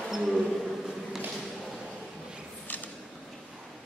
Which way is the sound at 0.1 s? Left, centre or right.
Centre.